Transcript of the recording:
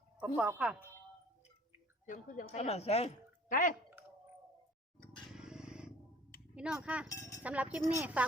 กรอบๆค่ะ เสียงคือเสียงใคร เอามาใส่ ไก่ พี่น้องค่ะสำหรับคลิปนี้ฝาก